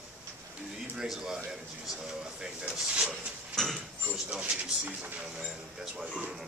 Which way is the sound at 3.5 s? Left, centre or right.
Centre.